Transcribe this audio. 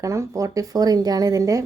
44 ഇഞ്ചാണ് ഇതിന്റെ.